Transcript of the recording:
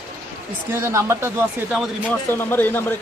স্ক্রিনে যে নাম্বারটা দেওয়া আছে, এটা আমাদের imo WhatsApp number, এই নাম্বারে।